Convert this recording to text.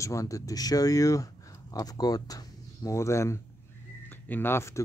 Just wanted to show you, I've got more than enough to